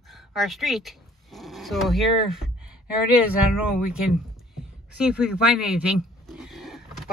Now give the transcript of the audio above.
Our street. So here it is. I don't know, we can see if we can find anything.